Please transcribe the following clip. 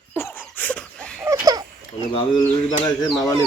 ভাবি রুটি বানাইছে, মা।